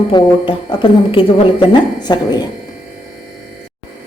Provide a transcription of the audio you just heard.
പോകും കേട്ടോ. അപ്പം നമുക്കിതുപോലെ തന്നെ സെർവ് ചെയ്യാം.